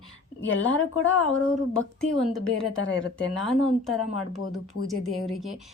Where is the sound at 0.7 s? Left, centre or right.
Centre.